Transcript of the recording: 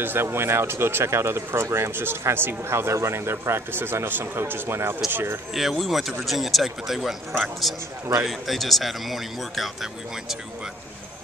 That went out to go check out other programs just to kind of see how they're running their practices? I know some coaches went out this year. Yeah, we went to Virginia Tech, but they wasn't practicing. Right. They just had a morning workout that we went to, but